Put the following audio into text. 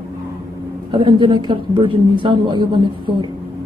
هذا عندنا كرت برج الميزان وأيضا الثور.